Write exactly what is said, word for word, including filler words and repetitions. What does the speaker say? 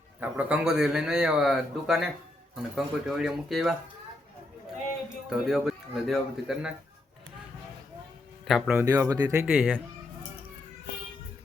આપણે કંકોત્રી લઈને આવ્યા દુકાને અને કંકોત્રી ઓળિયા મૂકી આવ્યા. તો દેવાબત્તી, એટલે દેવાબત્તી કરી નાખ. આપણે દેવાબત્તી થઈ ગઈ છે.